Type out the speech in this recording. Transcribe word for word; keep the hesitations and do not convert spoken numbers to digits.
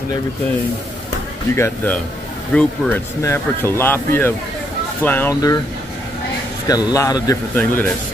And everything. You got the grouper and snapper, tilapia, flounder. It's got a lot of different things. Look at that.